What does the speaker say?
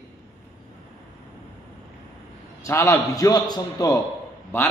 చాలా విజయోత్సవంతో.